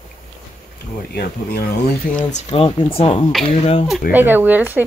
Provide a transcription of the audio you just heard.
What, you gonna put me on OnlyFans? Fucking something, weirdo? Like a weird.